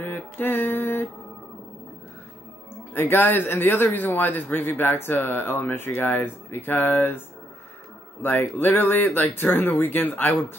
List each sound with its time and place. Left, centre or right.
0.0 s mantra: left
2.9 s speech: left